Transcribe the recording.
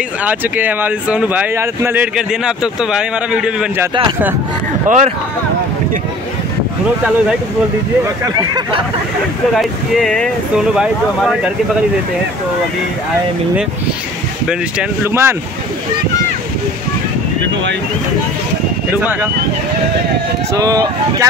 आ चुके हैं हमारे सोनू भाई। यार इतना लेट कर दिया ना, अब तक तो भाई हमारा वीडियो भी बन जाता। और लोग चालू भाई कुछ बोल दीजिए। तो गाइस ये है सोनू भाई जो हमारे घर के बगल ही रहते हैं, तो अभी आए मिलने बेन स्टैंड। लुकमान देखो भाई, लुकमान, सो क्या।